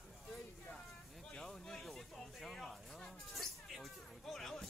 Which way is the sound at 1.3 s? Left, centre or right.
Centre.